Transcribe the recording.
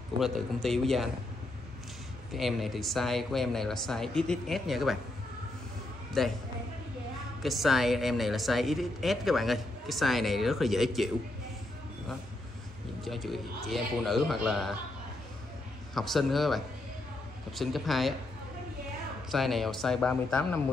Cũng là từ công ty của Gia. Cái em này thì size của em này là size XXS nha các bạn. Đây, cái size em này là size XXS các bạn ơi. Cái size này rất là dễ chịu. Đó. Cho chị em phụ nữ hoặc là học sinh đó các bạn, học sinh cấp 2 á. Size này là size 38 50.